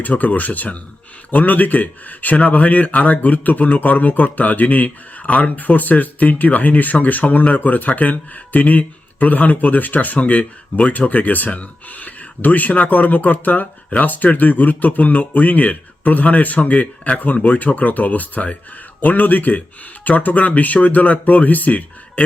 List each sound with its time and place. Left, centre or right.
0.0 s speech: left